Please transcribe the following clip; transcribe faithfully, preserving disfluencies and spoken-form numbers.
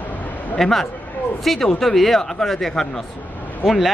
Es más, si te gustó el video, acuérdate de dejarnos un like.